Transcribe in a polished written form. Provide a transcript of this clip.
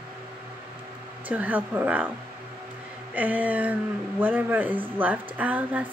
to help her out. And whatever is left out of that.